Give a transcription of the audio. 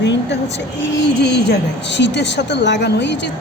ভেইনটা হচ্ছে এই যে এই জায়গায় শীতের সাথে লাগানো, এই যে।